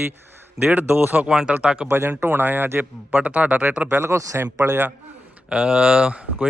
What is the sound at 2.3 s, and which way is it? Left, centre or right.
Speech, right.